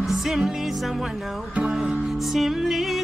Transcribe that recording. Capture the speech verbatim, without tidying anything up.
Simliza mwana ukwe, simliza.